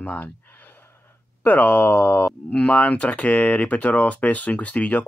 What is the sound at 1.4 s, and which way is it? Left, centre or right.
Speech, left.